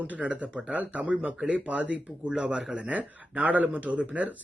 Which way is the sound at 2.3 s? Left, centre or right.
Right.